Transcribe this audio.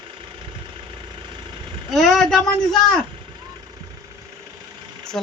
ए दमानी जा.